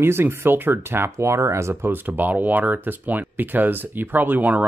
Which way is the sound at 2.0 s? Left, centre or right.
Right.